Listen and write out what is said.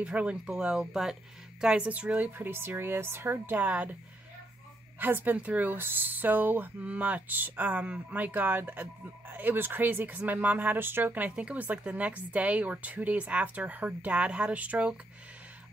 Her link below. But guys, it's really pretty serious. Her dad has been through so much. My God, it was crazy because my mom had a stroke, and I think it was like the next day or 2 days after her dad had a stroke.